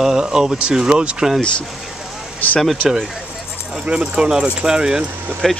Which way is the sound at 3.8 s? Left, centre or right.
Centre.